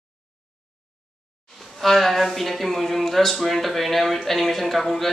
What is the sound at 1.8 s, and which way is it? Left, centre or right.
A woman's voice, centre.